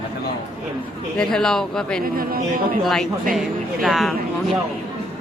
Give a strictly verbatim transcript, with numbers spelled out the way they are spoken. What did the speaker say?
Lateral ก็เป็น light แสงตามองเห็น